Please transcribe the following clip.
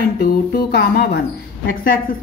2, 1. X axis.